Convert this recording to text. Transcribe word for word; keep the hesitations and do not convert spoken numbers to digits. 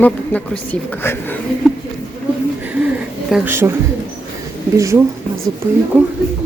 Мабуть, на кросівках. Так що біжу на зупинку.